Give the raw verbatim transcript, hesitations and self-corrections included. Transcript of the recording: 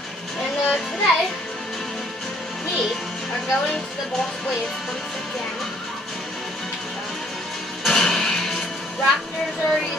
And uh, today, we are going to the Boss Waves once again. Um, Raptors are